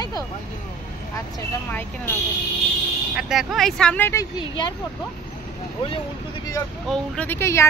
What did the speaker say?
তাই তো? আচ্ছা, এটা মাইকেলনগর। আর দেখো এই সামনে এটা কি এয়ারপোর্ট গো? ওই যে উল্টো দিকে এয়ারপোর্ট। ও উল্টো দিকে।